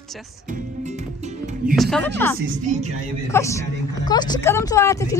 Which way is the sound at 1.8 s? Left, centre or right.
Centre.